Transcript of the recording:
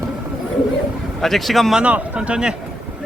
아직 시간 많아. 천천히 해.